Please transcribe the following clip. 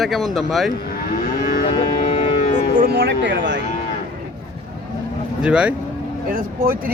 এটা কেমন দাম ভাই? ওরকম অনেক টাকা ভাই। জি ভাই। এটা 35।